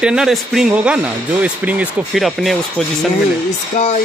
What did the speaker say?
Tenor spring होगा ना, जो स्प्रिंग इसको फिर अपने उस पोजीशन में ले। इसका।